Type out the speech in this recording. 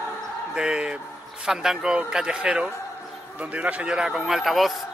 De fandango callejero, donde una señora con un altavoz.